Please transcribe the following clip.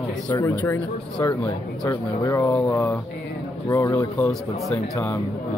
Certainly, spring training? Certainly. We're all really close, but at the same time,